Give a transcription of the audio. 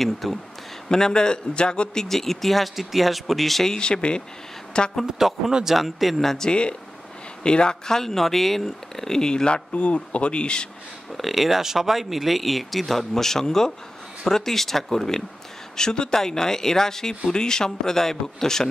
কিন্তু মানে আমরা জাগতিক যে ইতিহাস টিতিহাস পড়ি সেই হিসেবে ঠাকুর তখনও জানতেন না যে এই রাখাল, নরেন, এই লাটু, হরিশ এরা সবাই মিলে এই একটি ধর্মসংঘ প্রতিষ্ঠা করবেন। শুধু তাই নয়, এরা সেই পুরী সম্প্রদায়ভুক্ত।